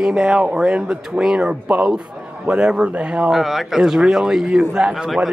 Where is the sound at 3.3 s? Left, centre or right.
Centre.